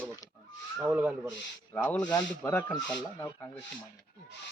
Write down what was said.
ರಾಹುಲ್ ಗಾಂಧಿ ಬರ್ಬೇಕು. ರಾಹುಲ್ ಗಾಂಧಿ ಬರಕ್ಕಂತಲ್ಲ, ನಾವು ಕಾಂಗ್ರೆಸ್ ಮಾಡಿ.